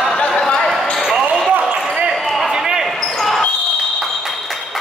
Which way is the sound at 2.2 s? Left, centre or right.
Centre.